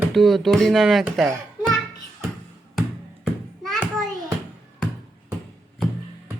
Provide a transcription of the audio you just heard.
તું તોડી ના નાખતા. ના, ના તોડીએ.